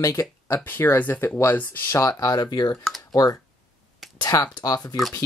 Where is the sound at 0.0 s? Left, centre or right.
Left.